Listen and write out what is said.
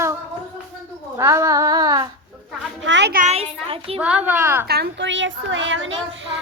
বাবা। Hi guys, আজি মই মানে কাম কৰি আছো। এয়া মানে।